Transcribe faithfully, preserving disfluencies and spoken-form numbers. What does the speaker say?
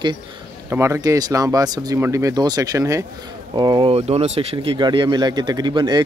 के टमाटर के इस्लामाबाद सब्ज़ी मंडी में दो सेक्शन हैं और दोनों सेक्शन की गाड़ियाँ मिला के तकरीबन एक।